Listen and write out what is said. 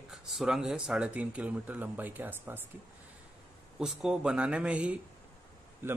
सुरंग है 3.5 किलोमीटर लंबाई के आसपास की, उसको बनाने में ही।